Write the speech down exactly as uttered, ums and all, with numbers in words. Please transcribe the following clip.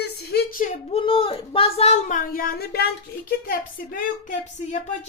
Siz hiç bunu baz almayın yani, ben iki tepsi, büyük tepsi yapacağım.